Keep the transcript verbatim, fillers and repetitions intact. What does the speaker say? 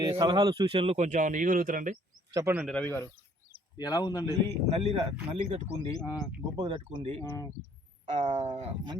సలహాలు సూచనలు కొంచెం ఇవ్వగలుగుతారండి? చెప్పండి అండి రవి గారు, ఎలా ఉందండి ఇది? ఇది నల్లి నల్లికి తట్టుకుంది, ఆ, గుబ్బకు తట్టుకుంది. ఆ. ఆ, మంచి.